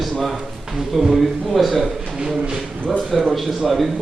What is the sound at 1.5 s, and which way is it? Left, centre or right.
Speech, centre.